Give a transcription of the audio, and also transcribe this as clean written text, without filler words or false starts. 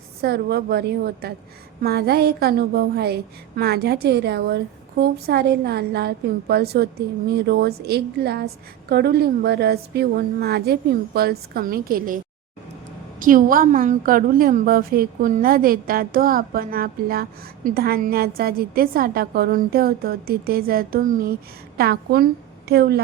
सर्व बरे होतात. माझा एक अनुभव आहे. माझ्या चेहऱ्यावर खूप सारे लाल लाल पिंपल्स होते. मी रोज एक ग्लास कडुलिंब रस पिऊन माझे पिंपल्स कमी केले. किंवा मग कडुलिंब फेकून न देता तो आपण आपला धान्याचा जिथे साठा करून ठेवतो तिथे जर तुम्ही टाकून ठेवला.